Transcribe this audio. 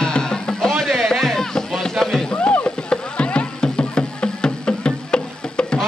All the heads must come in.